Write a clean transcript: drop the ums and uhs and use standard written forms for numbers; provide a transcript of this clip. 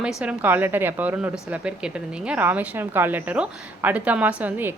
Rameswaram call letter எப்போ வரும்னு ஒரு சில பேர் கேட்டிருந்தீங்க. ராமேஸ்வரம் கால் லெட்டரும் அடுத்த மாதம் வந்து.